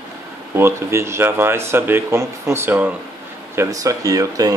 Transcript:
O outro vídeo já vai saber como que funciona. Que é isso aqui, eu tenho.